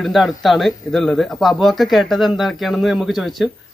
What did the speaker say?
വീടിന്റെ അടുത്താണ് ഇതുള്ളത്. അപ്പൊ അബുവൊക്കെ കേട്ടത് എന്തൊക്കെയാണെന്ന് നമുക്ക് ചോദിച്ച്.